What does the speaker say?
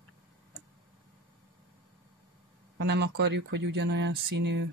Ha nem akarjuk, hogy ugyanolyan színű.